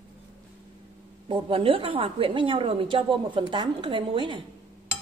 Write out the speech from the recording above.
Bột và nước nó hòa quyện với nhau rồi, mình cho vô 1/8 muỗng cà phê muối này.